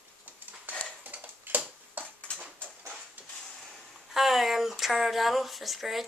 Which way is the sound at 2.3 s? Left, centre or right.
Left.